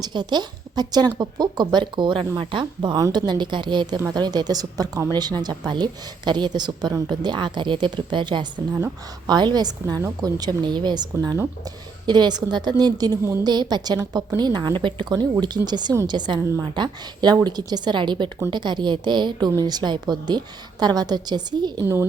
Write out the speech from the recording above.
అయితే పచ్చెనగపప్పు కొబ్బరి కూర అనమాట. బాగుంటుందండి కర్రీ అయితే మాత్రం. ఇదైతే సూపర్ కాంబినేషన్ అని చెప్పాలి. కర్రీ అయితే సూపర్ ఉంటుంది. ఆ కర్రీ అయితే ప్రిపేర్ చేస్తున్నాను. ఆయిల్ వేసుకున్నాను, కొంచెం నెయ్యి వేసుకున్నాను. ఇది వేసుకున్న తర్వాత నేను దీనికి ముందే పచ్చెనగపప్పుని నానబెట్టుకొని ఉడికించేసి ఉంచేసాను అనమాట. ఇలా ఉడికించేసి రెడీ పెట్టుకుంటే కర్రీ అయితే 2 మినిట్స్లో అయిపోద్ది. తర్వాత వచ్చేసి నూనె.